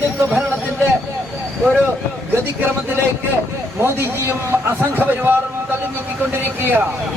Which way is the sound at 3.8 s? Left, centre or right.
Right.